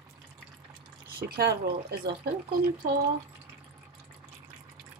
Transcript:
شکر رو اضافه می‌کنیم تا.